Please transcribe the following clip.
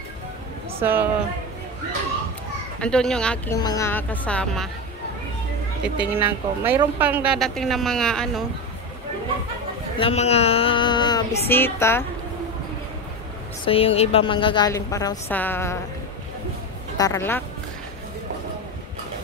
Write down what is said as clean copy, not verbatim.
So, andun yung aking mga kasama. Titingnan ko. Mayroon pang dadating na mga ano, na mga bisita. So, yung iba manggagaling pa raw sa Tarlac.